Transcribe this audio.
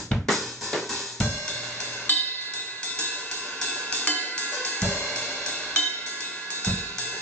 (no speech)